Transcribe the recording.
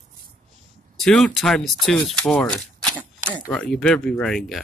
2 times 2 is 4. Right, you better be writing that.